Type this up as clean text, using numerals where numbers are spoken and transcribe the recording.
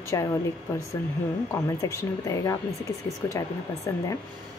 चायहोलिक person हूँ। Comment section में बताइएगा आप में से किस किस को चाय पीना पसंद है।